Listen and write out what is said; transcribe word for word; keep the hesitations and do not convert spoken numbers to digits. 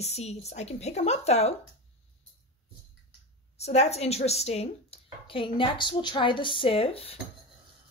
Seeds. I can pick them up though. So that's interesting. Okay, next we'll try the sieve.